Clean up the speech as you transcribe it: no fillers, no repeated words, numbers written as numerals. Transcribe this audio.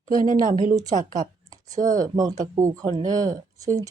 เพื่อแนะนำให้รู้จักกับเซอร์มอนตากู คอนเนอร์ ซึ่ง